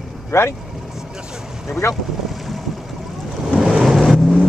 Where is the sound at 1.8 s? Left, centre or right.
Left.